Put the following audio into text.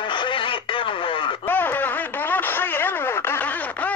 Say the N-word. No, Henry, do not say N-word. It is bad.